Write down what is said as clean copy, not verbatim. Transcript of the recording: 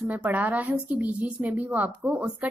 में पढ़ा रहा है उसके बीच बीच में भी वो आपको उसका